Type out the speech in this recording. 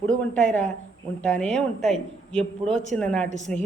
ఉంటాయిరా, ఉంటానే ఉంటాయి. ఎప్పుడో చిన్ననాటి స్నేహితులు.